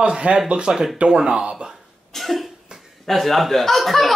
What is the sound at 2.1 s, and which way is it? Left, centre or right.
Speech, centre.